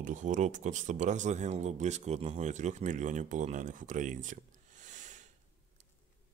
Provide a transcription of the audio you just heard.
Хвороб в концтаборах загинуло близько 1,3 мільйонів полонених українців.